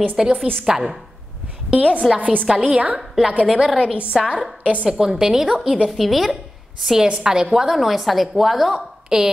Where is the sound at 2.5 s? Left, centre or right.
Centre.